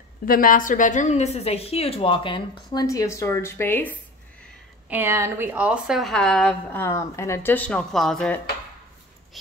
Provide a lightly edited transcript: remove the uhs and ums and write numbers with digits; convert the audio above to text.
The master bedroom, this is a huge walk-in, plenty of storage space. And we also have an additional closet.